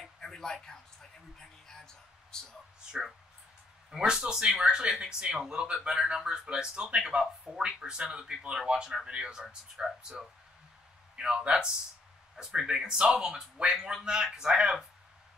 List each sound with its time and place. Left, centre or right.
0.0 s a sound: centre
1.4 s music: centre
3.9 s speech: centre